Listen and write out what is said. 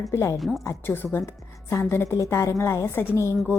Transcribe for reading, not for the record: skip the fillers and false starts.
ായിരുന്നു അച്ചു സുഗന്ധ്. സാന്ത്വനത്തിലെ താരങ്ങളായ സജിനയും.